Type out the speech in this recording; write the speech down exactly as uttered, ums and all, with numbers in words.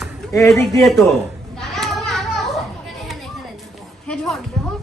এদিক দিয়ে তো।